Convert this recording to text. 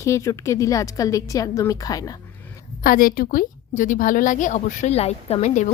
খেয়ে চটকে দিলে আজকাল দেখছি একদমই খায় না। আজ এটুকুই। যদি ভালো লাগে অবশ্যই লাইক, কমেন্ট এবং